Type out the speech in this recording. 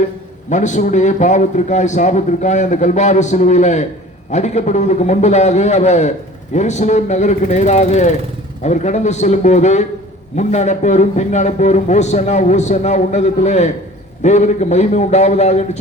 மனுஷனுடைய பாவத்திற்காய் சாபத்திற்காய் அந்த கல்வாரி சிலுவையில அடிக்கப்படுவதற்கு முன்பதாக அவர் எருசலேம் நகருக்கு நேராக அவர் கடந்து செல்லும் போது முன் நடப்போரும் பின் நடப்போரும் ஓசன்னா ஓசன்னா, உன்னதத்திலே தேவனுக்கு மகிமை உண்டாவதாக என்று.